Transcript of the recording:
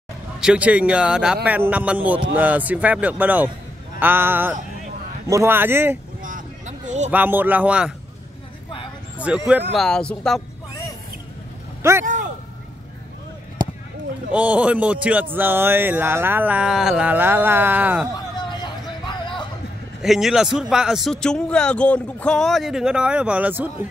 Chương trình đá pen 5 ăn 1 xin phép được bắt đầu. À, một hòa chứ. Và một là hòa. Giữa Quyết và Dũng Tóc. Tuyết. Ôi, một trượt rồi. La la la la la la. Hình như là sút trúng gôn cũng khó chứ đừng có nói là bảo là sút.